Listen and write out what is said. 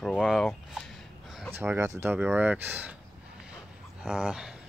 For a while until I got the WRX.